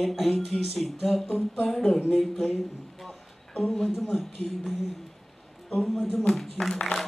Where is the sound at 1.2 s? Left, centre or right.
Left.